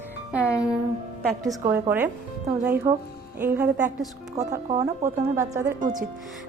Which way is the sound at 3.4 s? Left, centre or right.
Centre.